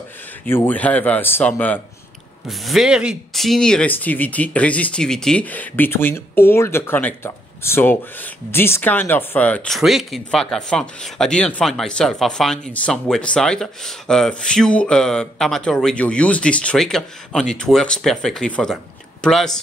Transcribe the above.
You will have some very teeny resistivity between all the connectors. So this kind of trick, in fact, I didn't find myself, I find in some website, few amateur radio use this trick and it works perfectly for them. Plus,